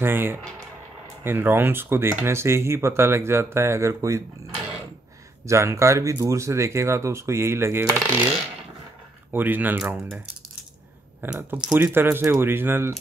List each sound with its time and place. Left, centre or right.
0.0 s speech: right
5.5 s speech: right
9.3 s speech: right
11.5 s speech: centre
11.8 s speech: right